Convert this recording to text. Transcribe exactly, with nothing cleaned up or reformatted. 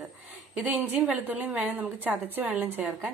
ഇത് ഇഞ്ചിയും വെളുത്തുള്ളിയും വേണമെങ്കിൽ നമുക്ക് ചതച്ച് വേണമെങ്കിലും ചേർക്കാം.